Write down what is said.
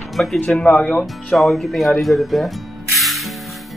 मैं किचन में आ गया हूँ, चावल की तैयारी करते हैं।